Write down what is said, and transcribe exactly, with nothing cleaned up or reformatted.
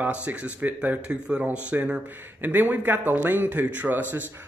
By sixes fit there, two foot on center. And then we've got the lean-to trusses.